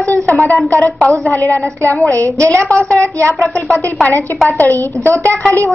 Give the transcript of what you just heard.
समाधानकारक पाऊस झालेला नसल्यामुळे गेल्या पावसाळ्यात या प्रकल्पातील पाण्याची पातळी जोत्याखाली.